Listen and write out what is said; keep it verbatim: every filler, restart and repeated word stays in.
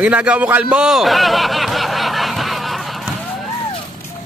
Ginagawa mo, kalbo?